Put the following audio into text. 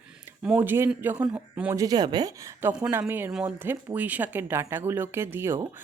মজে যখন মজে যাবে তখন আমি এর মধ্যে পুঁই শাকের ডাঁটাগুলোকে দিয়েও।